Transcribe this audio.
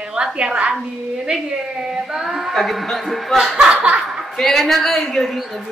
Tiara Andini gitu. Kaget banget sumpah. Kayak enak aja lagi.